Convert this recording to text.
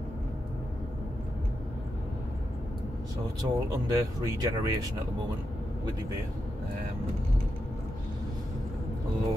So it's all under regeneration at the moment, Whitley Bay. Although